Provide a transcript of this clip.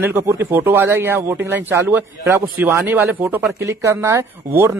अनिल कपूर की फोटो आ जाएगी, यहाँ वोटिंग लाइन चालू है। फिर आपको शिवानी वाले फोटो पर क्लिक करना है, वोट।